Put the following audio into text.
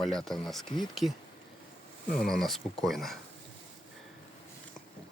Малята у нас квітки. Ну, вона у нас спокійна.